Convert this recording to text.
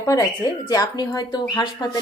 ব্যাপার আছে যে আপনি হয়তো হাসপাতালে।